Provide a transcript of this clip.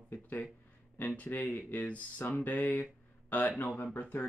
Today, and today is Sunday, November 3rd.